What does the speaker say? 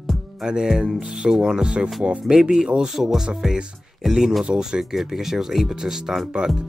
And then so on and so forth. Maybe also what's her face, Eileen was also good because she was able to stun, but